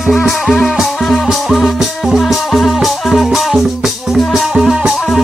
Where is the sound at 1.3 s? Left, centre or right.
Centre.